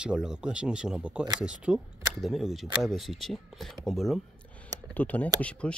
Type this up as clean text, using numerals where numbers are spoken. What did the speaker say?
올라갔고요. Single humbucker SS2, 그 다음에 여기 지금 5S 스위치, one volume, two tone의 push-pull.